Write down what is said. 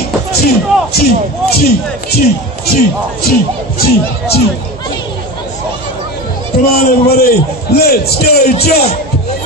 G, G, G, G, G, G, G, G. Come on, everybody. Let's go, Jack.